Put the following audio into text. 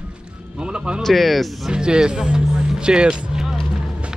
Cheers, cheers, cheers.